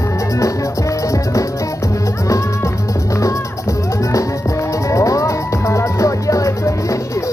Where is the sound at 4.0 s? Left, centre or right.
Left.